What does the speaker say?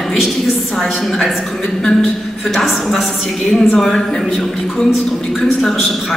Ein wichtiges Zeichen als Commitment für das, um was es hier gehen soll, nämlich um die Kunst, um die künstlerische Praxis.